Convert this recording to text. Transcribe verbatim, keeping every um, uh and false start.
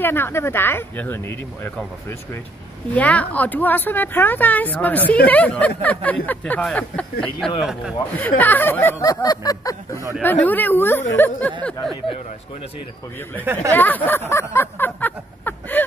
Er navnet på dig? Jeg hedder Nedim, og jeg kommer fra First Grade. Ja, og du har også været med i Paradise, må vi sige det? Så, det, det har jeg. Det er ikke lige noget, jeg råber op. Men nu når det er. Men nu er det ude. Ja, jeg er med i Paradise. Gå ind og se det på Viaplay. Ja.